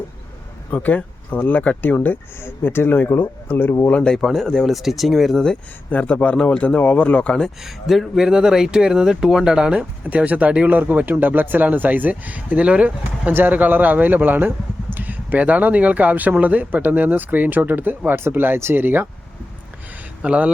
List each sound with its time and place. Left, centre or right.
0.7 s speech: left
3.8 s speech: centre
4.1 s speech: centre
5.9 s speech: left
7.6 s speech: centre
10.0 s speech: right
20.2 s speech: centre